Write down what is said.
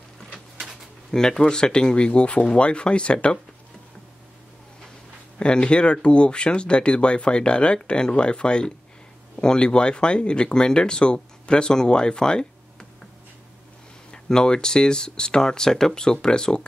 Network setting, we go for Wi-Fi setup, and here are two options, that is Wi-Fi Direct and Wi-Fi only Wi-Fi recommended. So press on Wi-Fi. Now it says start setup, so press OK.